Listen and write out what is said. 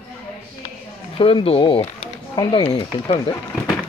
소연도 상당히 괜찮은데?